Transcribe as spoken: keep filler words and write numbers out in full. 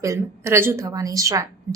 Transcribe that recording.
Film રજૂ થવાની છે.